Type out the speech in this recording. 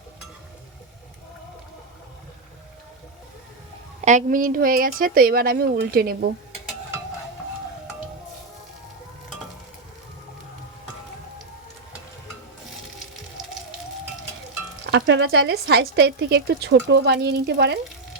1 minute হয়ে গেছে, তো এবার আমি উল্টে নেব। আপনারা চাইলে সাইজটা এর থেকে একটু ছোটও বানিয়ে নিতে পারেন।